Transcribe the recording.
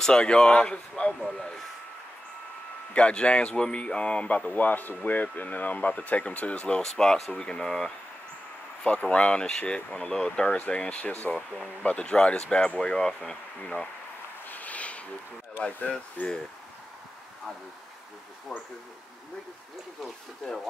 What's up, y'all? Got James with me. I'm about to wash the whip, and then I'm about to take him to this little spot so we can fuck around and shit on a little Thursday and shit. So I'm about to dry this bad boy off and, you know. Like this? Yeah. I just before, cause niggas will sit there.